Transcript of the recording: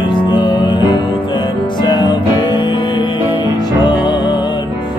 Is the health and salvation.